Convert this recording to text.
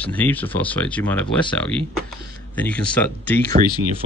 And heaps of phosphates, you might have less algae. Then you can start decreasing your